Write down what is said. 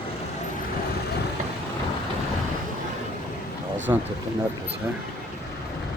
Gaziantep'ten herkese.